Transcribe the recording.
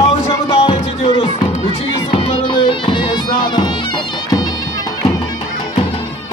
Hocamı davet ediyoruz. Üçüncü sınıfların öğretmeni Esra Hanım.